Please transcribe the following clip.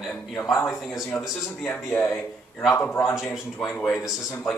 And my only thing is, this isn't the NBA. You're not LeBron James and Dwyane Wade. This isn't like